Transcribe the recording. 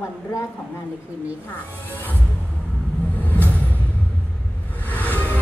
วันแรกของงานในคืนนี้ค่ะ